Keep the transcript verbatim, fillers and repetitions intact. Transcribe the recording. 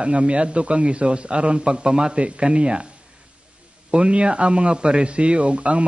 Nga miadto kang Hesus aron pagpamati kaniya. Unya ang mga Pariseo ug ang